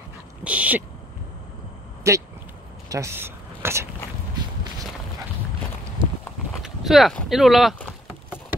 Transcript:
씨. 야, 잘했어. 가자. 소야, 일로 올라와.